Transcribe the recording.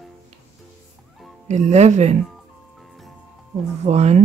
11, 1,